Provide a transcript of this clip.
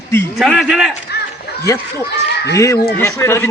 চালা চালা। এত অবশ্যই।